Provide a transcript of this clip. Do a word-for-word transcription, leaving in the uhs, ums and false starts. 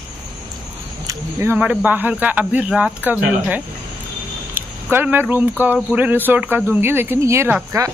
ये हमारे बाहर का अभी रात का व्यू है। कल मैं रूम का और पूरे रिसोर्ट का दूंगी, लेकिन ये रात का।